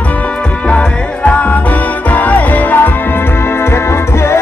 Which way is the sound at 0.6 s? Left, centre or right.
Centre.